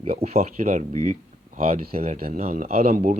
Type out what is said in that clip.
Ya ufakçılar büyük hadiselerden ne anlar? Adam.